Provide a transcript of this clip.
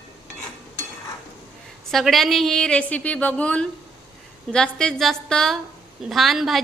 सगळ्यांनी ही रेसिपी बघून जास्तीत जास्त धान भाजी.